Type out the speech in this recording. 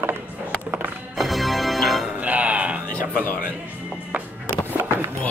Ah, ich hab verloren.